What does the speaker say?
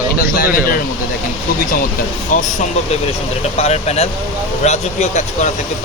এটা ল্যাভেন্ডারের মধ্যে দেখেন, খুবই চমৎকার, অসম্ভব লেভেলের সুন্দর। এটা পাড়ের প্যানেল, রাজকীয় কাজ করা থাকবে।